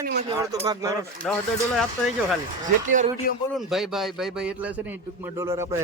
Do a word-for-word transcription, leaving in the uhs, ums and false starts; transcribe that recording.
અડધો ભાગ મારો. દસ દસ ડોલર આપતો થઈ ગયો ખાલી. જેટલી વાર વિડીયો બોલું ને ભાઈ ભાઈ ભાઈ ભાઈ, એટલે છે ને ટૂંકમાં ડોલર આપણે.